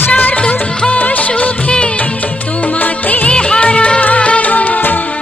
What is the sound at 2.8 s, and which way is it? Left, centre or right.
Music, left.